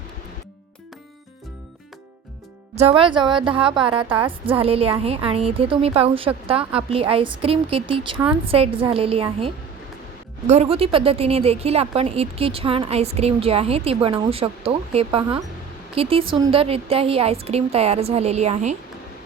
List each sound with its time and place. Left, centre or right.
2.7 s a woman's voice: right